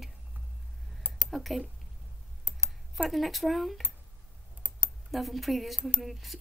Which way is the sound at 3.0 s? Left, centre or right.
Centre.